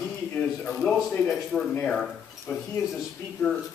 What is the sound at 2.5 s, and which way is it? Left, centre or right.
Speech, centre.